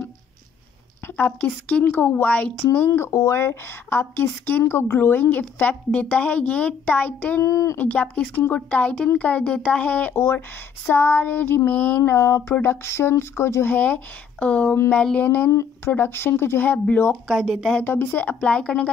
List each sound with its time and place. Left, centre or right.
1.1 s speech: left
3.1 s a woman's voice: left
5.6 s speech: left
7.4 s speech: left
7.7 s speech: left
10.1 s a woman's voice: left
12.0 s speech: left
13.7 s speech: left
15.2 s speech: left
16.1 s a woman's voice: left
17.3 s speech: centre
17.8 s speech: left